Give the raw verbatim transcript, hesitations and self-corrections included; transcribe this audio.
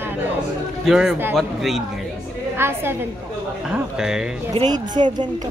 You're what grade ngayon? Ah, seven po. Ah, okay. Grade seven ka.